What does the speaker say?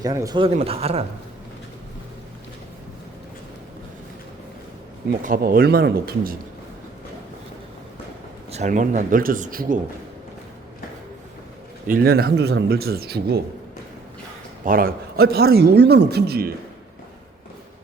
하는 거 소장님은 다 알아. 뭐 가봐 얼마나 높은지. 잘못하면 널쳐서 죽어. 1년에 한두 사람 널쳐서 죽어. 봐라. 아니 봐라 이거 얼마나 높은지.